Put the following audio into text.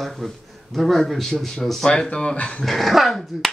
Так вот. Давай мы все сейчас. Поэтому...